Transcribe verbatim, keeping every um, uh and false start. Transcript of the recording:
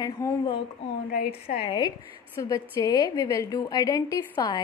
And homework on right side. So بچے، we will do identify.